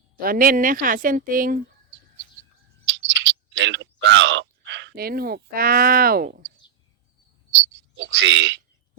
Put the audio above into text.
ตัวเน้นเนี่ยค่ะ เซียนติ่ง เน้น 69 เน้น 69 64